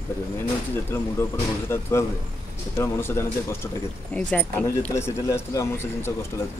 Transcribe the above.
Main ହେଉଛି ଯେତେବେଳେ ମୁଣ୍ଡ ଉପରେ ବୋଝଟା ଥୁଆ ହୁଏ, ସେତେବେଳେ ମଣିଷ ଜାଣେ ଯେ କଷ୍ଟଟା କେତେ। ଆମେ ଯେତେବେଳେ ସିରିଏଲ୍ ଆସିଥିଲୁ, ଆମକୁ ସେ ଜିନିଷ କଷ୍ଟ ଲାଗୁଥିଲା।